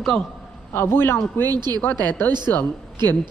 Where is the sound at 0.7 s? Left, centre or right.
Left.